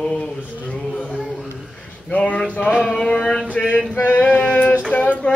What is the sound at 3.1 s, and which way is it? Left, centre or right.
Male singing, centre.